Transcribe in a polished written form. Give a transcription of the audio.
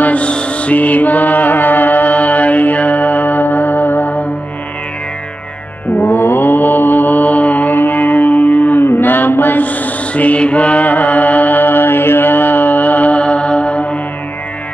శివాయ. ఓం నమః శివాయ.